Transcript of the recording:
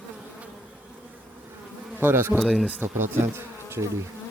Po raz kolejny 100%, czyli